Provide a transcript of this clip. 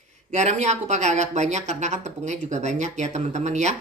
Garamnya aku pakai agak banyak karena kan tepungnya juga banyak ya teman-teman ya.